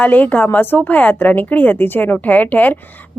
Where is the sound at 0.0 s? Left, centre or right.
Left.